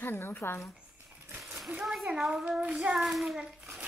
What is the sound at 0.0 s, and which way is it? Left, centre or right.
Speech, left.